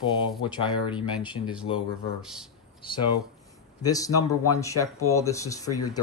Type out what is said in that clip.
Ball, which I already mentioned, is low reverse. So this number one check ball, this is for your